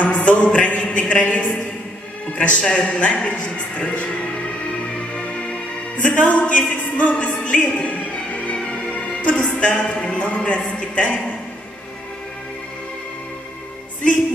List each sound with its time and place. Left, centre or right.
0.0 s a sound: left
0.7 s speech: left
3.3 s music: left
9.3 s speech: left